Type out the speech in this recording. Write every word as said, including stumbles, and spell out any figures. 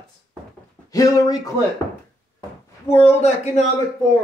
Hillary Clinton, World Economic Forum.